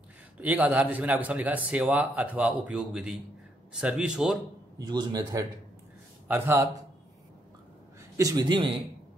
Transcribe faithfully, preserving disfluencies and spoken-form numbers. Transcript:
तो एक आधार जैसे मैंने आपके सामने लिखा है सेवा अथवा उपयोग विधि, सर्विस और यूज मेथड, अर्थात इस विधि में।